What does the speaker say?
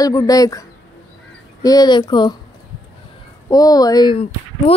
गुड्डा एक, ये देखो। ओ भाई वो।